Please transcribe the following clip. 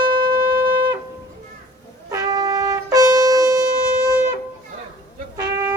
(no speech)